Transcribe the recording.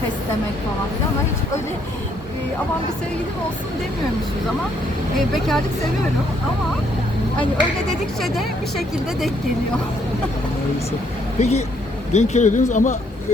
Demek falan filan. Ben hiç öyle aman bir sevgilim olsun demiyorum hiçbir zaman. Bekarlık seviyorum ama hani öyle dedikçe de bir şekilde denk geliyor. Neyse. Peki denk geliyorsunuz ama.